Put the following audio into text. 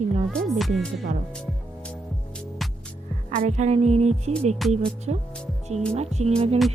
শিলনোড়াতে বেটে নিতে পারো। আর এখানে নিয়ে নিয়েছি, দেখতেই পাচ্ছ, চিংড়ি মাছ। চিংড়ি মাছ আমি